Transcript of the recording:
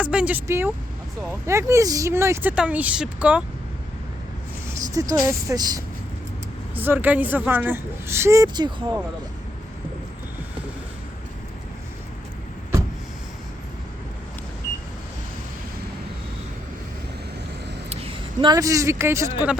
Będziesz pił? A co? Jak mi jest zimno i chcę tam iść szybko. Czy ty to jesteś zorganizowany? Szybciej chodź. Dobra, dobra. No ale przecież w Ikei w środku na